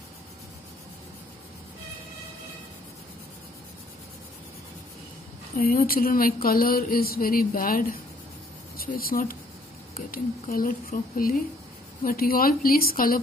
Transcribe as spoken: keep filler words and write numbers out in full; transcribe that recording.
I know children, my color is very bad, so it's not getting colored properly. But you all please color.